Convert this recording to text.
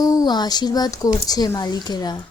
আশীর্বাদ করছে মালিকেরা।